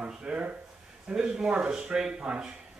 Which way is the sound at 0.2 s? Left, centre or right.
Centre.